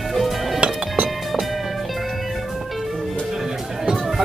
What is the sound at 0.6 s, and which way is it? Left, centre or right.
Music, right.